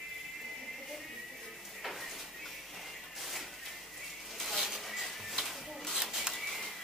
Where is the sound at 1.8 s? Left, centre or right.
Centre.